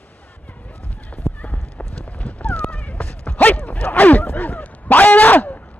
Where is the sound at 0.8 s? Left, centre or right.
Left.